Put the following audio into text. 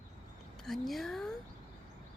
안녕.